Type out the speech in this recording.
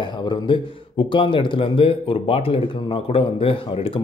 அவர் வந்து உட்கார்ந்த இடத்துலேருந்து ஒரு பாட்டில் எடுக்கணும்னா கூட வந்து அவர் எடுக்க.